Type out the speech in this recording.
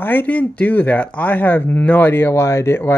I didn't do that. I have no idea why I did.